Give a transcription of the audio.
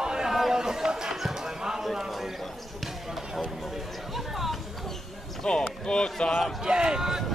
Hovno. No, poď sám.